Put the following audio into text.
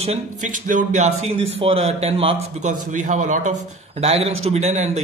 Fixed, they would be asking this for 10 marks because we have a lot of diagrams to be done and the